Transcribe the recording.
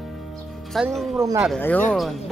Saan yung room natin? Ayun.